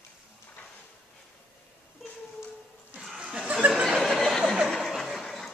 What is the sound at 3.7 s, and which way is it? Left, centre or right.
Snicker, centre.